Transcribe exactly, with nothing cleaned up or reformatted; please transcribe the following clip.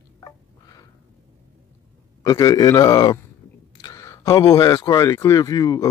Okay, and uh, Hubble has quite a clear view of.